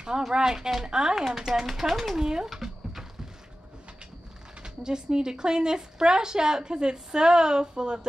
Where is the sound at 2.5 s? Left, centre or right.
Centre.